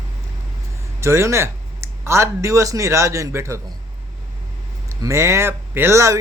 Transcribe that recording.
જોયું ને, આ જ દિવસની રાહ જોઈને બેઠો હતો હું. મેં પહેલા.